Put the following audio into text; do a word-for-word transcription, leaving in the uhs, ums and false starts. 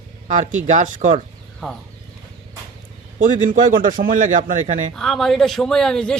আর কি ঘাস খড়? হ্যাঁ। প্রতিদিন কয় ঘন্টা সময় লাগে আপনার এখানে? আমার এটা সময় আমি যে।